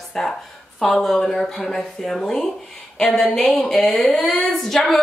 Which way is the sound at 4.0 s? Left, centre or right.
Left.